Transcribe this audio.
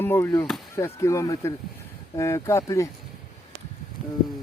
Мовлю 6 кілометрів каплі.